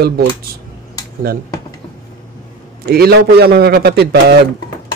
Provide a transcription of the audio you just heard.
12 volts. Yan. Iilaw po yan mga kapatid pag